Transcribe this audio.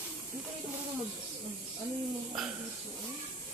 Hindi ko rin marunong ano yung mga dito eh.